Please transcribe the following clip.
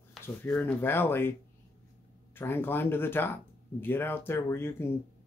So if you're in a valley, try and climb to the top. Get out there where you can.